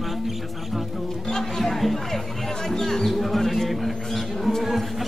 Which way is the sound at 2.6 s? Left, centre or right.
Centre.